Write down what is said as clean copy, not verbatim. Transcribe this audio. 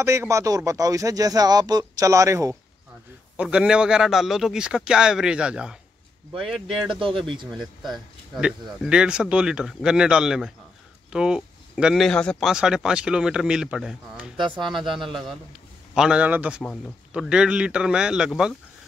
आप एक बात और बताओ इसे, जैसे आप चला रहे हो और गन्ने वगैरह डाल लो तो इसका क्या एवरेज आ जा? भाई 1.5-2 के बीच में लेता है ज़्यादा से ज़्यादा। 1.5 से 2 लीटर गन्ने डालने में। हाँ। तो गन्ने यहाँ से 5-5.5 किलोमीटर मील पड़े। हाँ, 10 आना जाना लगा लो। आना जाना 10 मान लो, तो 1.5 लीटर में लगभग।